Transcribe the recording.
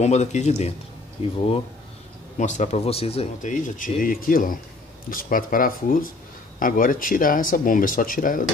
Bomba daqui de dentro. E vou mostrar pra vocês aí. Pronto, aí já tirei aqui, ó, os quatro parafusos. Agora é tirar essa bomba, é só tirar ela.